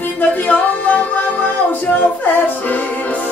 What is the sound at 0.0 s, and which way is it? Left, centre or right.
Music, left.